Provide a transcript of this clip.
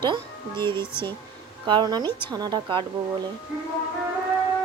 দিয়ে দিচ্ছি, কারণ আমি ছানাটা কাটবো বলে।